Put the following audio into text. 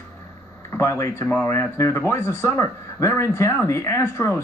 By late tomorrow afternoon. The boys of summer, they're in town. The Astros.